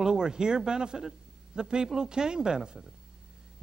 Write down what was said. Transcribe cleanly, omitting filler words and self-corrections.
Who were here benefited. The people who came benefited.